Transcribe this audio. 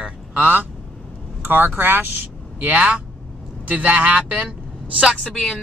Huh? Car crash? Yeah? Did that happen? Sucks to be in.